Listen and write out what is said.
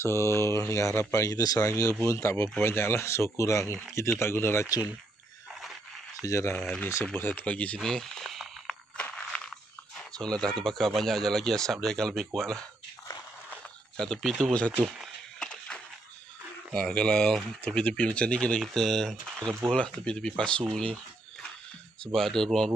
So dengan harapan kita serangga pun tak berapa banyak lah. So kurang, kita tak guna racun. Sejarah ni sebuah satu lagi sini. So lah dah terbakar banyak je lagi, asap dia akan lebih kuat lah. Kat tepi tu pun satu. Ha, kalau tepi-tepi macam ni kena kita rebus lah tepi-tepi pasu ni. Sebab ada ruang-ruang.